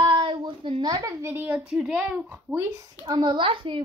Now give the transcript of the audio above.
With another video today. On the last video.